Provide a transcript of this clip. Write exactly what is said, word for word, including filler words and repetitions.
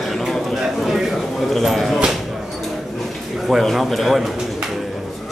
¿No? Otro, otro la, el juego, ¿no? Pero bueno, este,